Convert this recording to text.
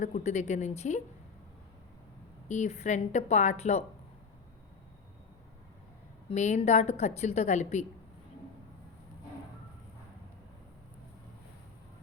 కుట్టు దగ్గర నుంచి ఈ ఫ్రంట్ పార్ట్లో మెయిన్ డాట్ ఖర్చులతో కలిపి.